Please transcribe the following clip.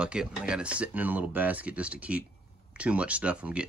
Bucket. I got it sitting in a little basket just to keep too much stuff from getting.